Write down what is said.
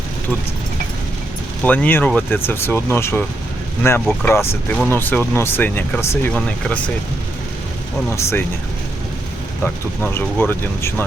Тут планувати — це все одно, що небо красити, воно все одно синє. Краси його не краси, воно синє. Так, тут у нас вже в городі починає.